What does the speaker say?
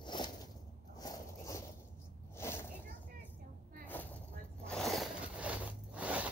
There's also a sofa.